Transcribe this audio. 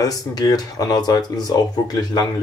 Leisten geht. Andererseits ist es auch wirklich lang.